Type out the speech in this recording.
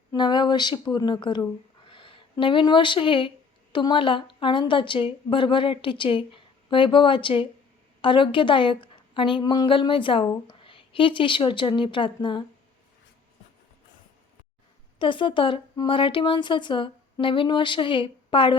नव्या वर्षी पूर्ण करू. नवीन वर्ष हे तुम्हाला आनंदाचे, भरभराटीचे, वैभवाचे, आरोग्यदायक आणि मंगलमय जावो हीच ईश्वरचरणी प्रार्थना. तसं तर मराठी माणसाचं नवीन वर्ष हे पाडव्या.